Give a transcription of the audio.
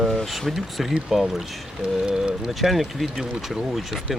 Шведюк Сергій Павлович, начальник відділу чергової частини.